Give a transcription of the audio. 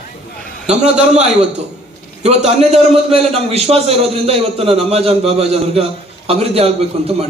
ನಮ್ಮ ಧರ್ಮ ಇವತ್ತು ಅನ್ಯ ಧರ್ಮದ ಮೇಲೆ ನಮ್ಗೆ ವಿಶ್ವಾಸ ಇರೋದ್ರಿಂದ ಇವತ್ತು ನಾನು ಅಮ್ಮಾಜಾನ್ ಬಾಬಾಜಾನ್ ಅಭಿವೃದ್ಧಿ ಆಗಬೇಕು ಅಂತ ಮಾಡಿ.